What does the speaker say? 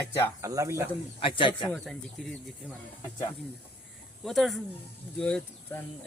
আচ্ছা। আল্লাহ বিল্লাহ। আচ্ছা, আচ্ছা। সব সময় তাইন জিকির, জিকির মারে। আচ্ছা। বুঝলেন না? ও তো তান